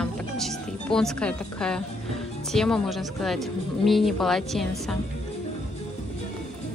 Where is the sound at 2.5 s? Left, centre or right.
Centre.